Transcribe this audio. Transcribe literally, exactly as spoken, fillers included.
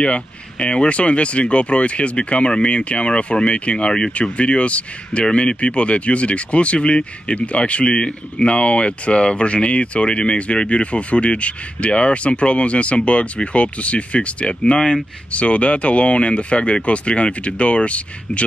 Yeah, and we're so invested in GoPro, it has become our main camera for making our YouTube videos. There are many people that use it exclusively. It actually now at uh, version eight already makes very beautiful footage. There are some problems and some bugs we hope to see fixed at nine. So that alone, and the fact that it costs three hundred fifty dollars, just